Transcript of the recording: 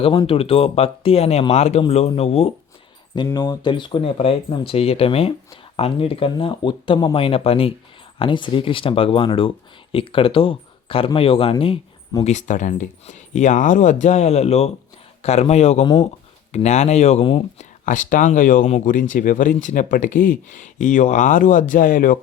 భగవంతుడితో భక్తి అనే మార్గంలో నువ్వు నిన్ను తెలుసుకునే ప్రయత్నం చేయటమే అన్నిటికన్నా ఉత్తమమైన పని అని శ్రీకృష్ణ భగవానుడు ఇక్కడతో కర్మయోగాన్ని ముగిస్తాడండి. ఈ 6 అధ్యాయాలలో కర్మయోగము, జ్ఞానయోగము, అష్టాంగ యోగము గురించి వివరించినప్పటికీ ఈ 6 అధ్యాయాల.